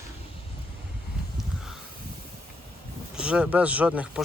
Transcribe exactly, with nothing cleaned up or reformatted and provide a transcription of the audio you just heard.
Вже без жодних.